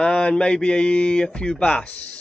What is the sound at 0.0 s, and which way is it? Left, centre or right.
A man's voice, centre.